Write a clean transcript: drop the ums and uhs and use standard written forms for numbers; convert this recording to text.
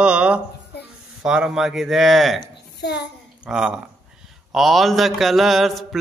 Form ಆಗಿದೆ. All the colours.